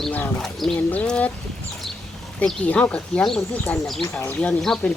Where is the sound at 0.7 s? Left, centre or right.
Centre.